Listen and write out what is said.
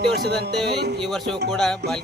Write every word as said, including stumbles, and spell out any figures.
ಪ್ರತಿ ವರ್ಷದಂತೆ ಈ ವರ್ಷವೂ ಕೂಡ ಬಾಲ್ಕಿ.